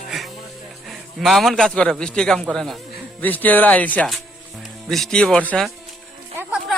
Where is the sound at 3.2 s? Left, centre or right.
Left.